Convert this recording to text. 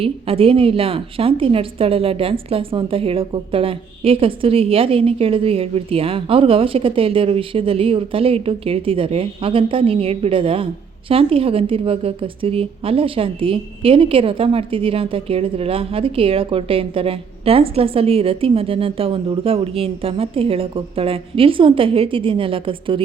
ಅದೇನೂ ಇಲ್ಲ, ಶಾಂತಿ ನಡೆಸ್ತಾಳಲ್ಲ dance class ಅಂತ ಹೇಳೋಕೆ ಹೋಗ್ತಾಳೆ. ಏ ಕಸ್ತೂರಿ, ಯಾರು ಏನೇ ಕೇಳಿದ್ರು ಹೇಳ್ಬಿಡ್ತೀಯಾ? ಅವ್ರಿಗೆ ಅವಶ್ಯಕತೆ ಇಲ್ಲದೆ ಇರೋ ವಿಷಯದಲ್ಲಿ ಇವ್ರು ತಲೆ ಇಟ್ಟು ಕೇಳ್ತಿದ್ದಾರೆ, ಹಾಗಂತ ನೀನು ಹೇಳ್ಬಿಡೋದಾ? ಶಾಂತಿ ಹಾಗಂತಿರುವಾಗ ಕಸ್ತೂರಿ, ಅಲ್ಲ ಶಾಂತಿ, ಏನಕ್ಕೆ ವ್ರತ ಮಾಡ್ತಿದ್ದೀರಾ ಅಂತ ಕೇಳಿದ್ರಲ್ಲ, ಅದಕ್ಕೆ ಹೇಳಕ್ ಹೊರಟೆ ಅಂತಾರೆ. ಡ್ಯಾನ್ಸ್ ಕ್ಲಾಸಲ್ಲಿ ರತಿ ಮದನ್ ಅಂತ ಒಂದು ಹುಡುಗ ಹುಡುಗಿ ಅಂತ ಮತ್ತೆ ಹೇಳಕ್ ಹೋಗ್ತಾಳೆ. ನಿಲ್ಸು ಅಂತ ಹೇಳ್ತಿದ್ದೀನಲ್ಲ ಕಸ್ತೂರಿ.